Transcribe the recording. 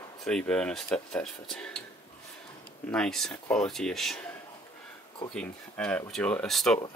Three burners Thetford. Nice quality-ish cooking, what you call it, a stove.